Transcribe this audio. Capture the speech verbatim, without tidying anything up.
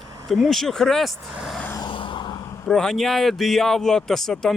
Тому що хрест проганяє диявола та сатану.